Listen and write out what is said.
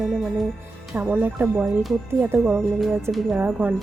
মানে সামান্য একটা বয়েল করতেই এত গরম লেগে যাচ্ছে, যারা ঘন্টা।